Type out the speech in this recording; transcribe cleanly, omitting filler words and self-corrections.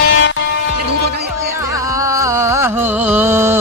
हो।